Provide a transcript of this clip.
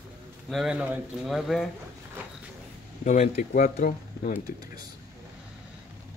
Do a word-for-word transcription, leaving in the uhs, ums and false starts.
nueve noventa y nueve, noventa y cuatro, noventa y tres.